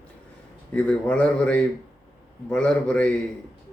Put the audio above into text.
இது வளர்பிறை.